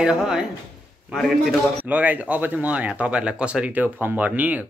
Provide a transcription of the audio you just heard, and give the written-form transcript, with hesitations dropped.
है मार्केटतिर गयो। ल गाइज, अब चाहिँ म यहाँ तपाईँहरूलाई कसरी त्यो फर्म भर्ने।